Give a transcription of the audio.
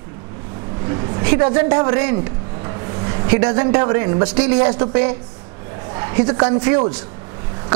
He doesn't have rent. He doesn't have rent, but still he has to pay. He's confused.